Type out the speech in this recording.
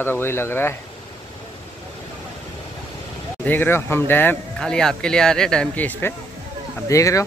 तो वही लग रहा है। देख रहे हो हम डैम खाली आपके लिए आ रहे हैं डैम के इस पे, आप देख रहे हो।